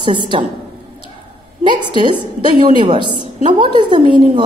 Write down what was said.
System. Next is the universe. Now what is the meaning